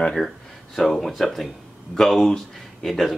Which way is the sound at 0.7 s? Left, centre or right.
Centre.